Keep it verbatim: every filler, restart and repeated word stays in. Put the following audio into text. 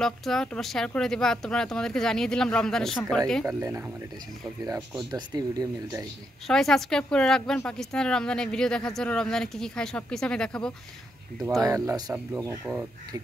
ব্লগটা তোমরা শেয়ার করে দিবা। আর তোমরা তোমাদেরকে জানিয়ে দিলাম রমজানের সম্পর্কে। कर लेना हमारे स्टेशन को, फिर आपको दस्ती वीडियो मिल जाएगी। সবাই সাবস্ক্রাইব করে রাখবেন পাকিস্তানের রমজানের ভিডিও দেখার জন্য। রমজানে কি কি খায় সব কিছু আমি দেখাবো। दुआ है अल्लाह सब लोगों को ठीक।